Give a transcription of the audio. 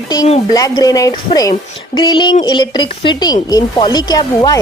Black granite frame, grilling, electric fitting in Polycab wire.